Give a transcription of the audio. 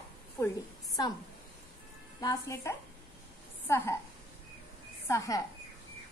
புள்ளி, some. Last letter சஹ, சஹ.